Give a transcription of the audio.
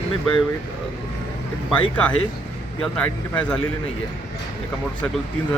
एक बाईक आहे, ती अजून आयडेंटिफाय झालेली नाही आहे. एका मोटरसायकल तीन जण.